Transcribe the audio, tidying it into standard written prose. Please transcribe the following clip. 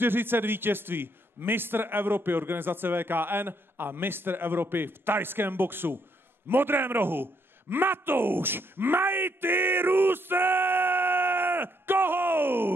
40 vítězství, mistr Evropy organizace WKN a mistr Evropy v thajském boxu. V modrém rohu Matouš Mighty Rooster Kohout.